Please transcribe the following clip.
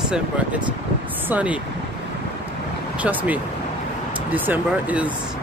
December, it's sunny. Trust me, December is